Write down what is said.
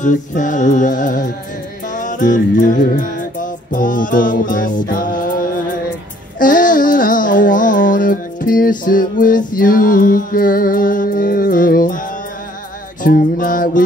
A cataract. Yeah, yeah. Bo, bo, bo, bo. And I wanna pierce it with you, girl. Tonight we.